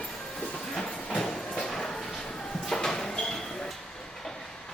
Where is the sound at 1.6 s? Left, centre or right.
Centre.